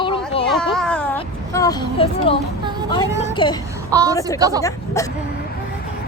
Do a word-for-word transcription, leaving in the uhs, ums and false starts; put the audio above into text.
아, 배불러. 아, 행복해. 아, 집 가서. 그냥?